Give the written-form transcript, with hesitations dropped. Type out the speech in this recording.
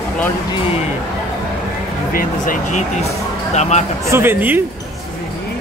Loja de vendas aí de itens da marca Pelé. Souvenir? Souvenir.